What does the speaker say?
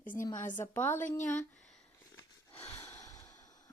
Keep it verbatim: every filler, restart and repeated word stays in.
Знімає запалення.